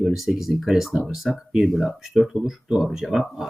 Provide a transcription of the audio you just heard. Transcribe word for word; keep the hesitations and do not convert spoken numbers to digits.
bölü sekizin karesini alırsak bir bölü altmış dört olur. Doğru cevap A.